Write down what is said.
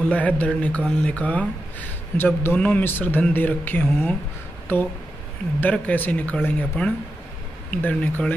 है दर निकालने का। जब दोनों मिश्रधन दे रखे हों तो दर कैसे निकालेंगे अपन? दर निकालेंगे।